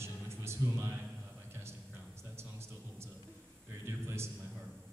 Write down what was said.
Which was Who Am I by Casting Crowns. That song still holds a very dear place in my heart.